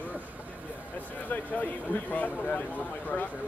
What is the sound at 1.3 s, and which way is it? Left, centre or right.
Speech, left.